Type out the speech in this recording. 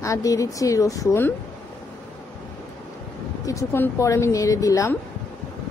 আর দিয়ে দিচ্ছি রসুন। কিছুক্ষণ পর আমি নেড়ে দিলাম।